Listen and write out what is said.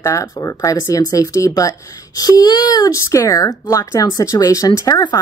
That for privacy and safety, but huge scare, lockdown situation, terrifying.